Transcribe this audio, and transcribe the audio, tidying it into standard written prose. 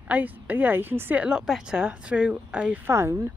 Yeah, you can see it a lot better through a phone.